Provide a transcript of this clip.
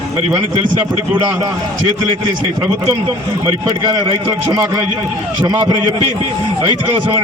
మరి ఇవన్నీ తెలిసినప్పటికీ కూడా చేతులు ఎత్తేసిన ఈ ప్రభుత్వం మరి ఇప్పటికైనా రైతులకు క్షమాపణ చెప్పి రైతు కోసం.